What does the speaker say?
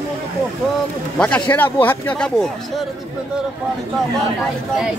Macaxeira boa, rapidinho acabou. Macaxeira de primeira qualidade, qualidade.